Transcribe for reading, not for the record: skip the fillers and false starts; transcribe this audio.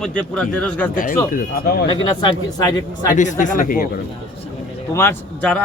মধ্যে পুরা ঢেঁড়স গাছ দেখছো নাকি না? সাইড জায়গা লাগবো তোমার যারা।